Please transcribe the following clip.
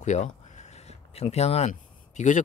고요. 평평한, 비교적.